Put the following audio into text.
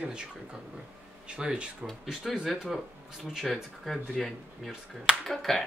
Как бы, человеческого. И что из-за этого случается? Какая дрянь мерзкая? Какая?